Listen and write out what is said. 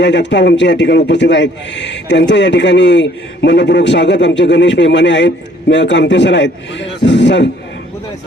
जगताप आमचे या ठिकाणी उपस्थित आहेत, त्यांचं या ठिकाणी मनपूर्वक स्वागत. आमचे गणेश मेमाने आहेत, कामते सर आहेत सर.